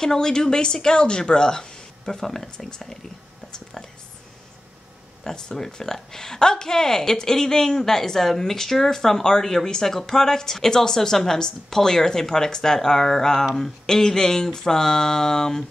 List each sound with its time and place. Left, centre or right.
0.0 s speech: centre
5.2 s speech: centre